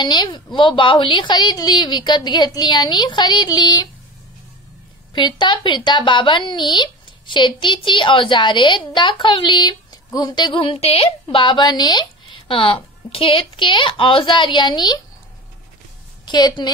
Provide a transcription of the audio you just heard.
ने वो बाहुली खरीद ली, विकत घेतली यानी खरीद ली। फिरता फिरता बाबांनी शेतीची औजारे दाखवली। घूमते घूमते बाबा ने खेत के औजार यानी खेत में।